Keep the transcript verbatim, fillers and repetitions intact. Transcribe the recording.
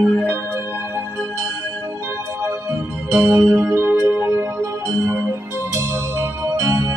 (no speech)